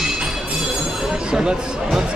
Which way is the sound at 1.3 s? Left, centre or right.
Centre.